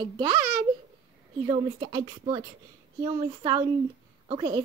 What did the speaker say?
Dad, he's almost the expert. He almost found. Okay, if